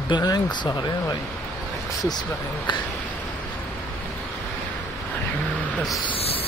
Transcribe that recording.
Bank आ रहे हैं भाई, एक्सिस बैंक, Indus.